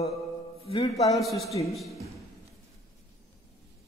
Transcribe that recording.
Fluid power systems.